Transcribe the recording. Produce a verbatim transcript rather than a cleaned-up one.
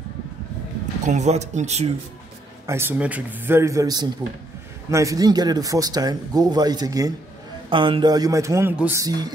Convert into isometric. Very, very simple. Now, if you didn't get it the first time, go over it again, and uh, you might want to go see.